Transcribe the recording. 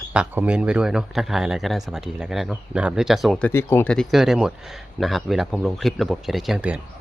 ปักคอมเมนต์ไว้ด้วยเนาะทักทายอะไรก็ได้สวัสดีอะไรก็ได้เนาะนะครับหรือจะส่งสติกเกอร์ได้หมดนะครับเวลาผมลงคลิประบบจะได้แจ้งเตือน